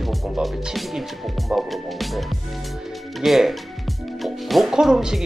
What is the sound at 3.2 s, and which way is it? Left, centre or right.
Speech, centre.